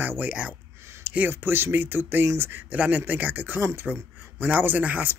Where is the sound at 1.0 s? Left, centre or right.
Right.